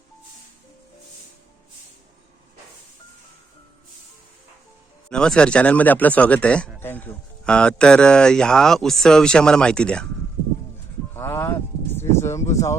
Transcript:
नमस्कार, चॅनलमध्ये आपलं स्वागत आहे. Thank you. तर ह्या उत्सवाविषयी आम्हाला माहिती द्या. हा श्री स्वयंभू.